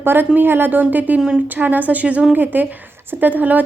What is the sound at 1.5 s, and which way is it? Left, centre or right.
Speech, right.